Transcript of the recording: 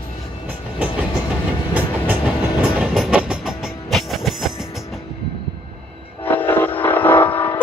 (no speech)